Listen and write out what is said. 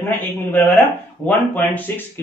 1 मिली बराबर है 1.6।